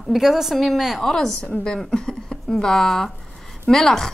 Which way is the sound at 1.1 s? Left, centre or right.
Centre.